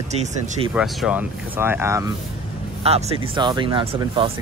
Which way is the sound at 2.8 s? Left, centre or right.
Right.